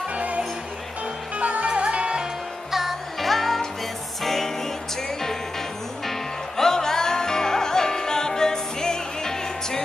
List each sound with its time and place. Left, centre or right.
0.1 s music: right
1.4 s music: right
1.7 s music: right
2.7 s music: centre
6.0 s music: centre